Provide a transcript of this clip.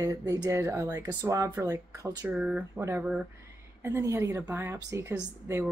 They did like a swab for like culture, whatever. And then he had to get a biopsy because they were